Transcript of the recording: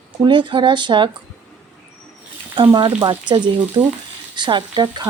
কুলেখাড়া শাক আমার বাচ্চা যেহেতু শাকটা।